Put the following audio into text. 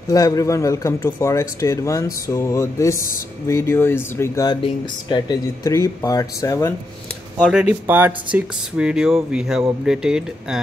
Hello everyone, welcome to Forex Trade 1. So this video is regarding strategy 3 part 7. Already part 6 video we have updated.